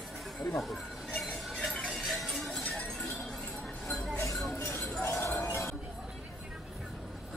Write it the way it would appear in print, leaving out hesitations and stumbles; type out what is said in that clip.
50.